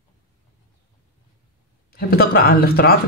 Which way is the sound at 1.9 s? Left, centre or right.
Left.